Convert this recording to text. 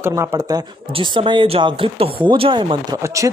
करना पड़ता है। जिस समय ये जागृत हो जाए मंत्र अच्छे।